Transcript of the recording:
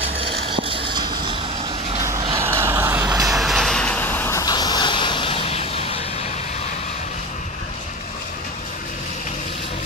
(no speech)